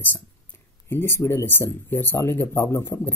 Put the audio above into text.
In this video lesson, we are solving a problem from